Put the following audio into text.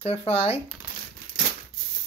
Stir fry.